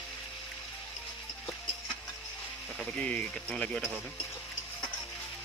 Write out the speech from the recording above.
ପାଖାପାଖି କେତେ ସମୟ ଲାଗିବ ଏଇଟା ହେବା ପାଇଁ?